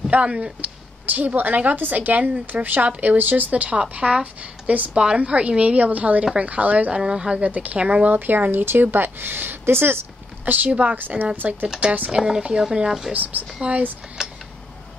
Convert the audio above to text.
Table, and I got this again in thrift shop. It was just the top half. This bottom part, you may be able to tell the different colors. I don't know how good the camera will appear on YouTube, but this is a shoebox, and that's like the desk, and then if you open it up, there's some supplies.